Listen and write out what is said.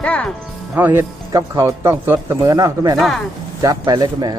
จ้า เฮาเฮ็ดกับข้าวต้องสดเสมอเนาะคุณแม่เนาะ จ้า จัดไปเลยคุณแม่